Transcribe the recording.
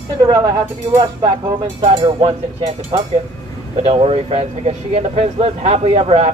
Cinderella had to be rushed back home inside her once enchanted pumpkin. But don't worry, friends, because she and the prince lived happily ever after.